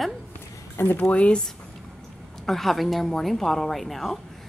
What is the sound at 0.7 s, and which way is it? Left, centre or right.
Speech, left.